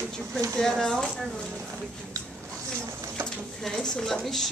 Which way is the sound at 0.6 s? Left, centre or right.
Centre.